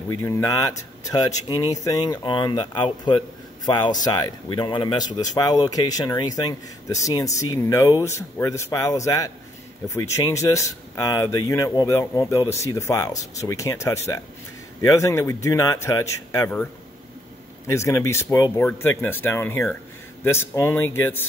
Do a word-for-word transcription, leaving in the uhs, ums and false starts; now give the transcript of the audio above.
We do not touch anything on the output file side. We don't want to mess with this file location or anything. The C N C knows where this file is at. If we change this, uh, the unit won't be able, won't be able to see the files, so we can't touch that. The other thing that we do not touch ever is gonna be spoil board thickness down here. This only gets